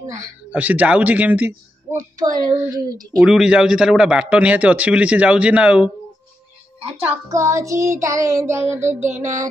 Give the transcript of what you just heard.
ଆଉ ସେ ଯାଉଛି କେମିତି? ଉପରେ ଉଡ଼ି ଉଡ଼ି। ଉଡ଼ି ଉଡ଼ି ଯାଉଛି। ତାହେଲେ ଗୋଟେ ବାଟ ନିହାତି ଅଛି ବୋଲି ସେ ଯାଉଛି ନା ଆଉ। ଚକ ଅଛି ତାର, ଏମିତିଆ ଗୋଟେ ଡେଣା।